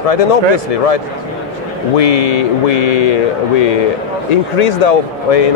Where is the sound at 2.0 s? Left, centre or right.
Left.